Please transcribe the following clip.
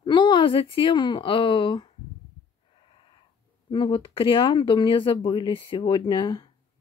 Ну, а затем, ну вот корианду мне забыли сегодня.